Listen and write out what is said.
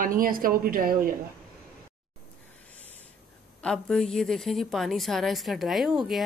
पानी है इसका वो भी ड्राई हो जाएगा। अब ये देखें जी, पानी सारा इसका ड्राई हो गया।